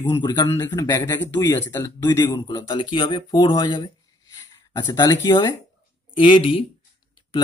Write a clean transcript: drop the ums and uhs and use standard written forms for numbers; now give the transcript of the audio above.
গুণ করি, কারণ এখানে ব্র্যাকেটে আগে 2 আছে, তাহলে 2 দিয়ে গুণ করলাম, তাহলে কি হবে? 4 হয়ে যাবে। আচ্ছা, তাহলে কি হবে? এডি।